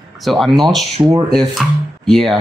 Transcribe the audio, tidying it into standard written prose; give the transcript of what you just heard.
So I'm not sure if, yeah,